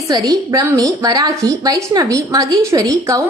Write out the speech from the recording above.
Brahmi, Varahi, Vaishnavi, Maheswari,